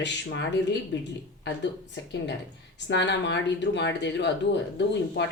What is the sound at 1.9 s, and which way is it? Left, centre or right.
Speech, left.